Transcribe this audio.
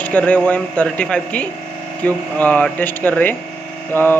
कर रहे हैं वो M35 की क्यूब टेस्ट कर रहे।